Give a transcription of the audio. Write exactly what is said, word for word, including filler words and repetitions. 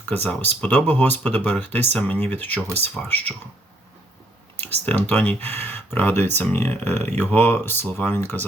Казав: "Сподоби, Господи, берегтися мені від чогось важчого". Святий Антоній, пригадується мені його слова, він казав: